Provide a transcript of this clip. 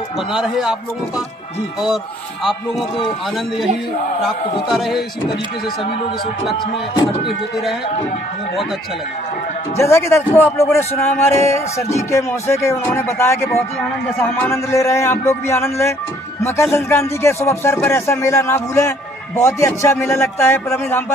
बना रहे आप लोगों का जी। और आप लोगों को आनंद यही प्राप्त होता रहे। इसी तरीके से सभी लोग इस उपलक्ष्य में इकट्ठे होते रहे, हमें बहुत अच्छा लगेगा। जैसा कि दर्शकों आप लोगों ने सुना हमारे सर जी के मौसे के, उन्होंने बताया कि बहुत ही आनंद, जैसा हम आनंद ले रहे हैं आप लोग भी आनंद लें। मकर संक्रांति के शुभ अवसर पर ऐसा मेला ना भूलें, बहुत ही अच्छा मेला लगता है पदमनी धाम पर।